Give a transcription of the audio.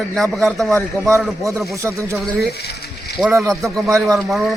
జ్ఞాపకార్థం వారి కుమారుడు పోతుల పురుషోత్తం చౌదరి, కోడలు రత్నకుమారి వారి.